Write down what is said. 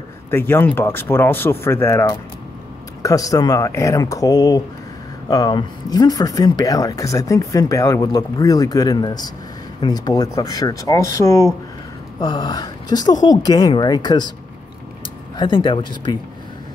The Young Bucks, but also for that custom Adam Cole, even for Finn Balor, because I think Finn Balor would look really good in these Bullet Club shirts. Also, just the whole gang, right? Because I think that would just be